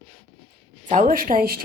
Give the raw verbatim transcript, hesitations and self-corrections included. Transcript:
Całe szczęście.